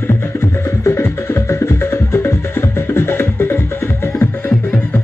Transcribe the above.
(no speech)